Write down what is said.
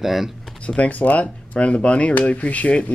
The end. So thanks a lot, Brandon the Bunny. Really appreciate.